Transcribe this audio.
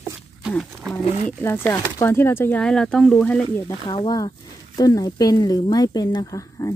มานี้เราจะก่อนที่เราจะย้ายเราต้องดูให้ละเอียดนะคะว่าต้นไหนเป็นหรือไม่เป็นนะคะ